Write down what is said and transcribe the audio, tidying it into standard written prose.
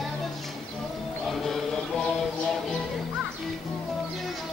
Under the boardwalk.